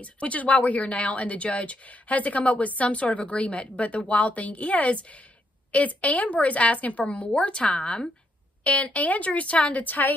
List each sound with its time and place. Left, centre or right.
0.0 s speech: left
8.6 s speech: left